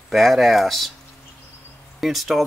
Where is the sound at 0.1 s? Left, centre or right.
Centre.